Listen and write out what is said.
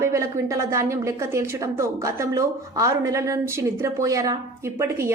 50,000 క్వింటాల ధాన్యం లెక్క తేల్చడంతో గతంలో 6 నెలల నుంచి నిద్రపోయారా? ఇప్పటికి.